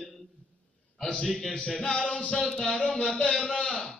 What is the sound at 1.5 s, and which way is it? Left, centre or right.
Music, left.